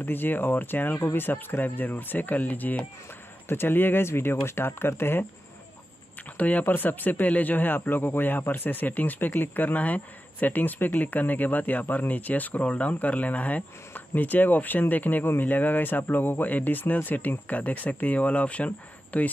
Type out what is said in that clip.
दीजिए और चैनल को भी सब्सक्राइब ज़रूर से कर लीजिए। तो चलिए गाइस वीडियो को स्टार्ट करते हैं। तो यहाँ पर सबसे पहले जो है आप लोगों को यहाँ पर से सेटिंग्स पे क्लिक करना है। सेटिंग्स पे क्लिक करने के बाद यहाँ पर नीचे स्क्रॉल डाउन कर लेना है। नीचे एक ऑप्शन देखने को मिलेगा गाइस आप लोगों को एडिशनल सेटिंग्स का, देख सकते हैं ये वाला ऑप्शन। तो इस